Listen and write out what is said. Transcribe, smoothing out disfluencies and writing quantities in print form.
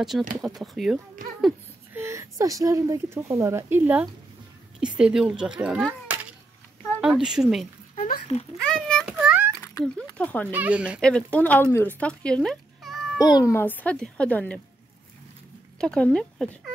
Saçına toka takıyor. Saçlarındaki tokalara illa istediği olacak yani. Al, düşürmeyin. Anne bak. Tak annem yerine. Evet, onu almıyoruz. Tak yerine. Olmaz. Hadi hadi annem. Tak annem hadi.